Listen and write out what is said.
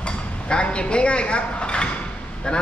การเก็บง่ายๆครับ จากนั้น